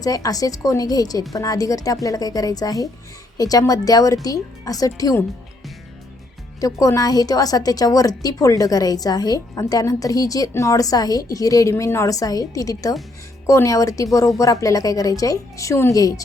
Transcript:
असेच कोणे घ्यायचे आहेत, पण आधी करते आपल्याला काय करायचं आहे, ह्याच्या मध्यावरती असं ठेवून तो कोणा आहे तो असा त्याच्यावरती फोल्ड करायचा आहे. आणि त्यानंतर ही जी नॉड्स आहे, ही रेडीमेड नॉड्स आहे, ती तिथं कोण्यावरती बरोबर आपल्याला काय करायची आहे, शिवून घ्यायची.